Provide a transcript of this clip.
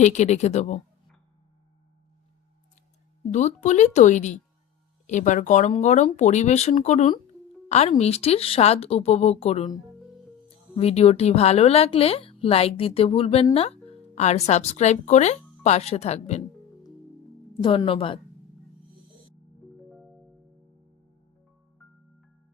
ঢেকে রেখে দেবো। দুধ পুলি তৈরি। এবার গরম গরম পরিবেশন করুন আর মিষ্টির স্বাদ উপভোগ করুন। ভিডিওটি ভালো লাগলে লাইক দিতে ভুলবেন না আর সাবস্ক্রাইব করে পাশে থাকবেন। ধন্যবাদ।